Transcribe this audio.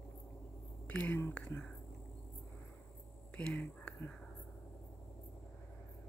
Piękne, piękne.